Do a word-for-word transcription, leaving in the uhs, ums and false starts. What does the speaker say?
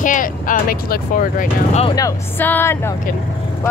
Can't uh, make you look forward right now. Oh, no, sun! No, I'm kidding.